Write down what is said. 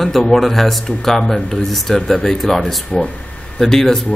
The owner has to come and register the vehicle on his own. The dealer's